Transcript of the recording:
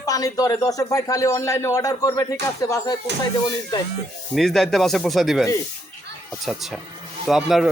পানির দরে দর্শক ভাই খালি অনলাইনে অর্ডার করবে, ঠিক আছে, বাসায় পৌঁছাই দেবো নিজ দায়িত্বে। নিজ দায়িত্বে বাসে পৌঁছে দিবেন? জি। আচ্ছা আচ্ছা, তো আপনার।